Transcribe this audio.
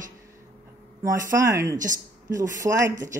my phone, just little flag that just